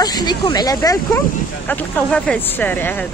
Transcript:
لكم على بالكم غتلقاوها في هذا الشارع هذا.